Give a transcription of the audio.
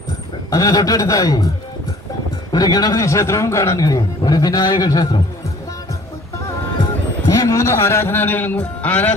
അതിന് തൊട്ടടുത്തായി ഒരു ഗണപതി ക്ഷേത്രവും കാണാൻ കഴിയും, ഒരു വിനായക ക്ഷേത്രം. ഈ മൂന്ന് ആരാധനാലയങ്ങളും.